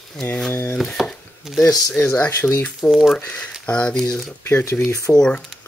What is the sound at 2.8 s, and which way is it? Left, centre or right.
Rub, centre.